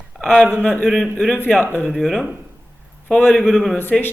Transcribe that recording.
Ardından ürün fiyatları diyorum. Favori grubunu seç.